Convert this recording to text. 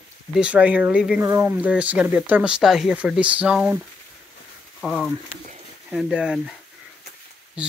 This right here, living room. There's gonna be a thermostat here for this zone. And then